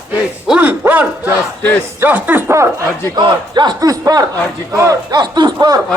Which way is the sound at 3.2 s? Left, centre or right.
Right.